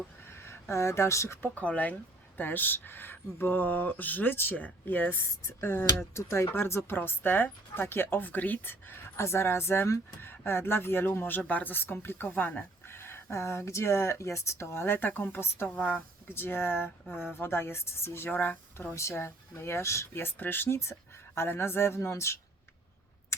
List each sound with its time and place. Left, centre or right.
0.3 s speech: left
1.4 s speech: left
18.9 s speech: left